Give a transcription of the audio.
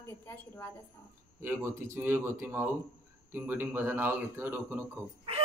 घेते आशीर्वाद असावा. एक होती चिऊ, एक होती माऊ, टिंब टिंबाचं नाव घेतं डोकं नको खाऊ.